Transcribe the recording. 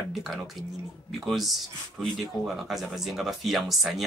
Kano kennyini, because tuliddeko abakazi abazenga bafiira mu ssanya.